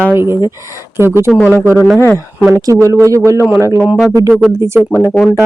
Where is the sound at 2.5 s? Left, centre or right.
Right.